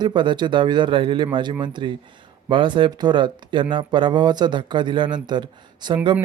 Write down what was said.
पदाचे दावेदार राहिलेले माजी मंत्री बाळासाहेब थोरात यांना पराभवाचा धक्का दिल्यानंतर संगमनेर.